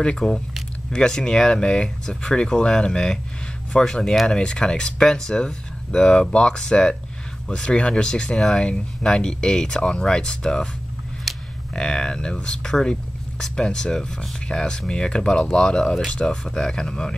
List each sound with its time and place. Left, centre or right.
0.0 s speech: centre
11.3 s a sound: centre
11.7 s speech: centre